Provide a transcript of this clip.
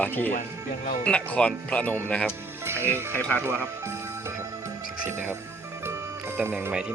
ที่ นครพนมนะครับ ใครพาทัวร์ครับ นะครับศักดิ์สิทธิ์นะครับรับตำแหน่งใหม่ที่